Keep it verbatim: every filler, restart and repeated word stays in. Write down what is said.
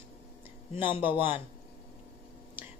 Number one.